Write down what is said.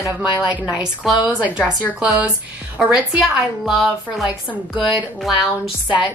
Of my like nice clothes, like dressier clothes. Aritzia I love for like some good lounge set.